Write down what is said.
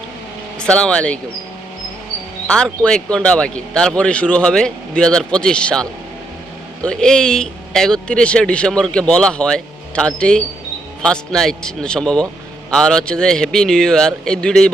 আসসালামু আলাইকুম। আর কয়েক ঘন্টা বাকি, তারপরে শুরু হবে 2025 সাল। তো এই 31শে ডিসেম্বরকে বলা হয় 31st night সম্ভব, আর হচ্ছে যে happy new year, এই দুইটাই।